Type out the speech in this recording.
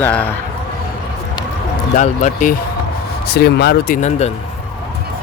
દાલ બાટી, Shri Maruti Nandan.